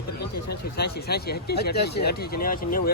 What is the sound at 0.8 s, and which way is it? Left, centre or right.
Speech, left.